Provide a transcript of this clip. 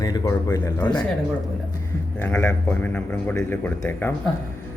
കുഴപ്പമില്ലല്ലോ അല്ലേ? തീർച്ചയായിട്ടും കുഴപ്പമില്ല. ഞങ്ങളുടെ അപ്പോയിൻമെൻറ്റ് നമ്പറും കൂടി ഇതിൽ കൊടുത്തേക്കാം.